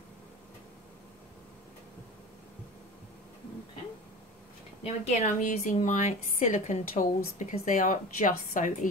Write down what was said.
Okay. Now again, I'm using my silicone tools because they are just so